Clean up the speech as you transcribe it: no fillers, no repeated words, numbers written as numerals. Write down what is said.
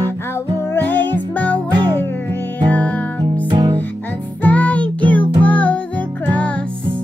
I will raise my weary arms and thank you for the cross.